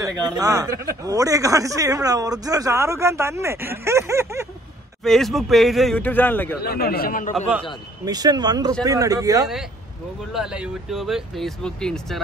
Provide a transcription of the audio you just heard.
ബോഡിയെ കാണിച്ചു കഴിയുമ്പോഴാ ഒറിജിനൽ ഷാറുഖ് ഖാൻ തന്നെ. Facebook page, YouTube ചാനലൊക്കെ ഉണ്ട്. അപ്പൊ മിഷൻ 1 റുപ്പി അടിക്കുക. ഗൂഗിളിലോ അല്ല യൂട്യൂബ്, ഫേസ്ബുക്ക്, ഇൻസ്റ്റാഗ്രാം.